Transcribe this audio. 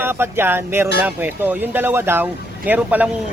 Apat dyan, meron na ang pwesto. Yung dalawa daw, meron palang.